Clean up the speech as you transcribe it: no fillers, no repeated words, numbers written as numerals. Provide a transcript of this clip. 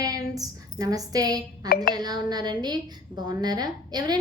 Friends, నమస్తే. అందరూ ఎలా ఉన్నారండి? బాగున్నారా? ఎవరైనా